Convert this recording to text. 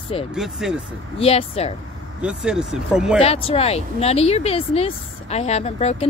Good citizen. Yes, sir. Good citizen. From where? That's right. None of your business. I haven't broken.